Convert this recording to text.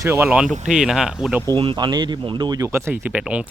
ชื่อว่าร้อนทุกที่นะฮะ อุณหภูมิตอนนี้ที่ผมดูอยู่ก็ 41 องศา